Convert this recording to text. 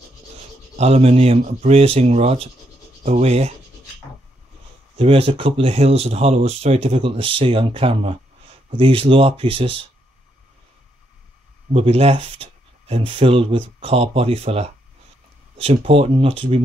Aluminium brazing rod away. There is a couple of hills and hollows, it's very difficult to see on camera, but these lower pieces will be left and filled with car body filler. It's important not to remove.